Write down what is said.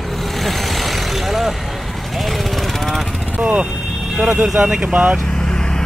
Hello. हाँ, तो थोड़ा दूर जाने के बाद।